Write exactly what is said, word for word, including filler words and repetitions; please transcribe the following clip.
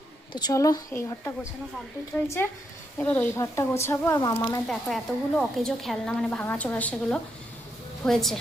তো চলো, এই ঘরটা গোছানো কমপ্লিট হয়েছে, এবার ওই ঘরটা গোছাবো। আর মামামের দেখো এতগুলো অকেজো খেলনা, মানে ভাঙাচোরা সেগুলো হয়েছে।